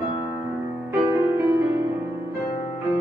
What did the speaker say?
(no speech)